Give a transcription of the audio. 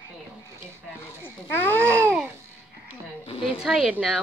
Are you tired now?